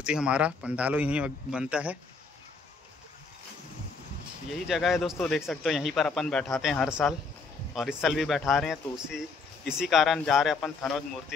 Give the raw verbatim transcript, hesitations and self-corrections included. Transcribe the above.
हमारा पंडालो यहीं बनता है। यही जगह है दोस्तों, देख सकते हो, यहीं पर अपन बैठाते हैं हर साल और इस साल भी बैठा रहे हैं। तो उसी इसी कारण जा रहे हैं अपन थनौद मूर्ति।